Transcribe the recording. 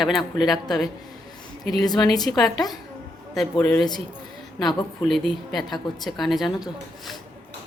যাবে না, খুলে রাখতে হবে। রিলস বানিয়েছি কয়েকটা, তাই পরে রয়েছি। না গো খুলে দিই, ব্যথা করছে কানে জানো তো।